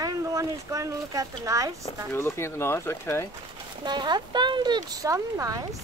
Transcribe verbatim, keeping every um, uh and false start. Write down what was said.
I'm the one who's going to look at the knives. You're looking at the knives, okay. And I have found some knives.